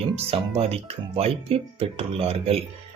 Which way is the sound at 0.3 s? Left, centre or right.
Right.